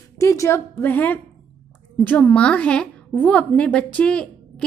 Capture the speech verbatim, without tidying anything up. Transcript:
कि जब वह जो माँ है वो अपने बच्चे।